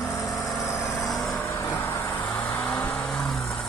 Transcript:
(no speech)